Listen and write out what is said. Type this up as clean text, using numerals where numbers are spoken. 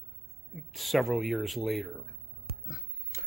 several years later.